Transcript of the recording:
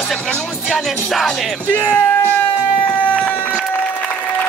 Se pronuncian en Salem. ¡Yeah!